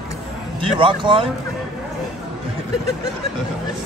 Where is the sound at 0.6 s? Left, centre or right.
Centre.